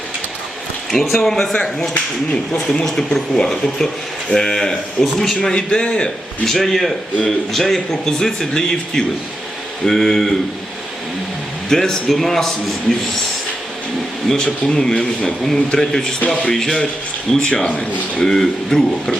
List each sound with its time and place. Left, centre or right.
1.1 s speech: centre
5.0 s speech: centre
5.4 s speech: centre
6.4 s speech: centre
11.7 s speech: centre
14.3 s speech: centre
17.5 s speech: left
18.2 s speech: centre